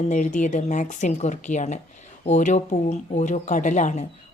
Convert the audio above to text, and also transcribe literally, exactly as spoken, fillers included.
എന്നെഴുതിയത് Maxim ഗോർക്കിയാണ്. ഓരോ പൂവും ഓരോ കടലാണ്.